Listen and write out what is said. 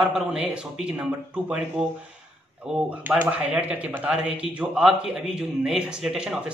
बार बार वो नए SOP के नंबर 2 पॉइंट को वो बार बार हाईलाइट करके बता रहे हैं कि जो आपकी अभी जो नए फैसिलिटेशन ऑफिसर।